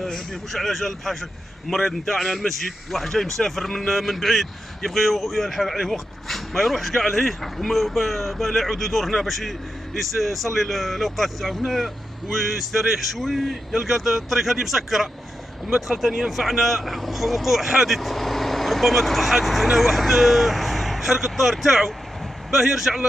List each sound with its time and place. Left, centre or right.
0.0 s a man's voice: centre